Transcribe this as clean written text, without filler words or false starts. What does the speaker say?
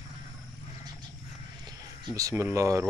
بسم اللہ۔